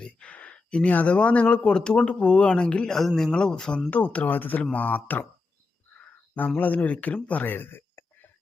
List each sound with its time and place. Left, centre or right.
0.0 s speech: left
3.8 s speech: left
6.0 s a sound: left
6.6 s speech: left